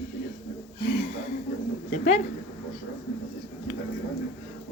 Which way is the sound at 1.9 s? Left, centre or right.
Left.